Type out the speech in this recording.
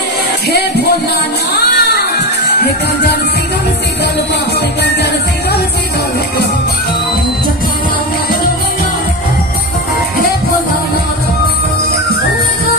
হে ভোলানাথ, হে গাঞ্জার সিগল সিগল মা, গাঞ্জার সিগল সিগল। হে ভোলানাথ।